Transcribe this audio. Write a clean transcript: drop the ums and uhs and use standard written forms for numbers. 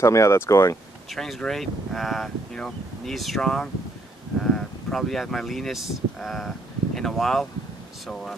Tell me how that's going. Training's great. You know, knees strong. Probably at my leanest in a while. So.